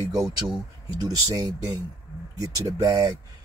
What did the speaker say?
Go to, he do the same thing. Get to the bag.